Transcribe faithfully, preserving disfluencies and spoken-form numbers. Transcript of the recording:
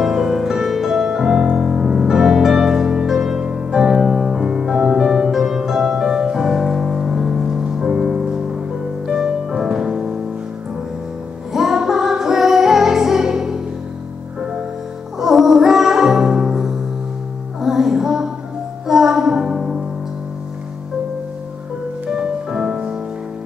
Am I crazy or am I blind?